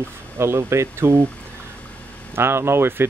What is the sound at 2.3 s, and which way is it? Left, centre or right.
Speech, right.